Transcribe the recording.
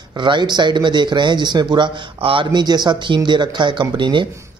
Right side में देख रहे हैं, जिसमें पूरा आर्मी जैसा थीम दे रखा है कंपनी ने।